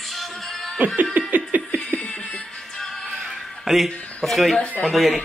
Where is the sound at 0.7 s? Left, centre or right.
Right.